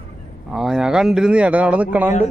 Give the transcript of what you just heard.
ആ, ഞാൻ കണ്ടിരുന്നു ചേട്ടൻ അവിടെ നിക്കണുണ്ട്.